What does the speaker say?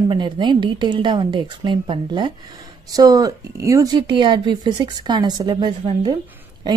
பண்ணியிருந்தேன், டீட்டெயில்டாக வந்து எக்ஸ்பிளைன் பண்ணல. ஸோ யூஜிடிஆர்பி ஃபிசிக்ஸ்க்கான சிலபஸ் வந்து